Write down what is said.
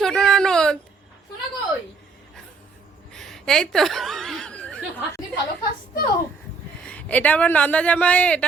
ছোট ননদ। শোনা কই? এই তো। ভালো খাস তো। এটা আমার নন্দা জামাই, এটা।